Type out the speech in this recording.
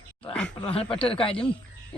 പ്രധാനപ്പെട്ട ഒരു കാര്യം.